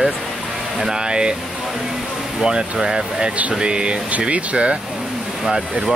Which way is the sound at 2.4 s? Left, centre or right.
Centre.